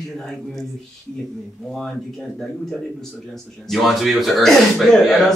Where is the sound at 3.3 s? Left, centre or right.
Centre.